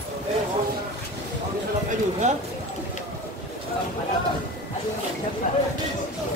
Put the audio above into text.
حلو ها؟